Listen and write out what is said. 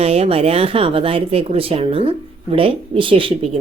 വരാഹ അവതാരത്തെക്കുറിച്ചാണ് ഇവിടെ വിശേഷിപ്പിക്കുന്നത്.